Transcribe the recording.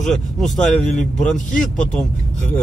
Уже, ну, ставили бронхит, потом.